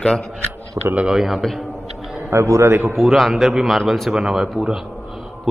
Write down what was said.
का फोटो लगाओ यहाँ पे। और पूरा देखो, पूरा अंदर भी मार्बल से बना हुआ है पूरा।